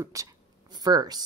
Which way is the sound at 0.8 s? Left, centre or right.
Right.